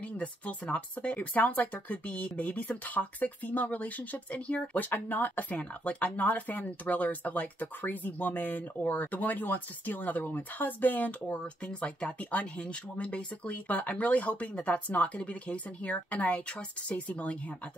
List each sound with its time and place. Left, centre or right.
0.2 s speech: left